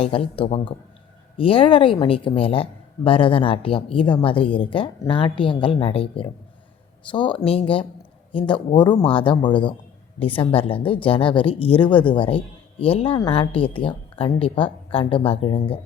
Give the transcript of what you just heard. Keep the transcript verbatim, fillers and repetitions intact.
துவங்கும். ஏழரை மணிக்கு மேலே பரதநாட்டியம் இதை மாதிரி இருக்க நாட்டியங்கள் நடைபெறும். ஸோ நீங்கள் இந்த ஒரு மாதம் முழுதும் டிசம்பர்லேருந்து ஜனவரி இருபது வரை எல்லா நாட்டியத்தையும் கண்டிப்பாக கண்டு மகிழுங்க.